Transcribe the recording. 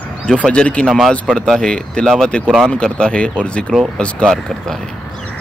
जो फजर की नमाज़ पढ़ता है, तिलावत कुरान करता है और ज़िक्र अज़कार करता है।